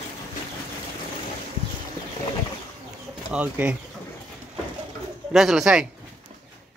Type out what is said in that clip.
Oke. Udah selesai.